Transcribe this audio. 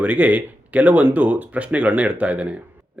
ಅವರಿಗೆ ಕೆಲವೊಂದು ಪ್ರಶ್ನೆಗಳನ್ನು ಇಡ್ತಾ ಇದ್ದೇನೆ.